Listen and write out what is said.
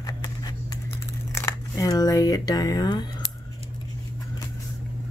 And lay it down.